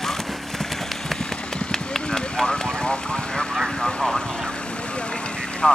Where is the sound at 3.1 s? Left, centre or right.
Centre.